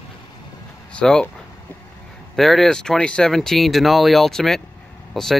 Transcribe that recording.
So there it is, 2017 Denali Ultimate. I'll send